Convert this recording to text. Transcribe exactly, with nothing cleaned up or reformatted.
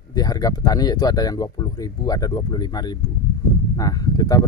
Di harga petani yaitu ada yang dua puluh ribu, ada dua puluh lima ribu. Nah, kita